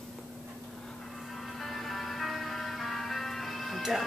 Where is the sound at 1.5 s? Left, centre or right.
Centre.